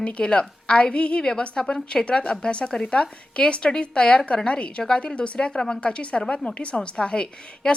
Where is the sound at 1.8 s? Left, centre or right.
Left.